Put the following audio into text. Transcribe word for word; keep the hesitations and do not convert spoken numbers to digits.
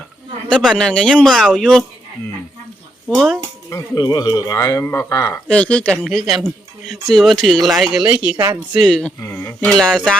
แต่ปานนั้นก็ยังบ่เอาอยู่ อืม โอ้ย มันคือว่าหือหลายมันบ่กล้า เออคือกันคือกัน ซื้อว่าถือหลายก็เลยขี้คร้านซื้อ อืม นี่ล่ะ.